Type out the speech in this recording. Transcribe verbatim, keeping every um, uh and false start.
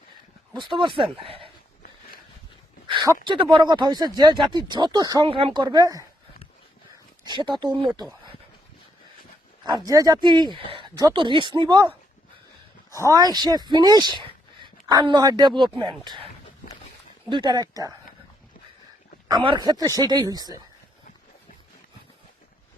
বুঝতে পারছেন? সবচেয়ে বড় কথা হয়েছে, যে জাতি যত সংগ্রাম করবে সে তত উন্নত, আর যে জাতি যত রিস্ক নিব হয় সে ফিনিশ আর নয় ডেভেলপমেন্ট, দুইটার একটা। আমার ক্ষেত্রে সেটাই হয়েছে।